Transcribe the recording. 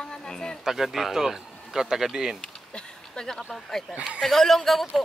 Taga dito. Ikaw taga diin. Taga Kapampangan. Taga Olongapo po.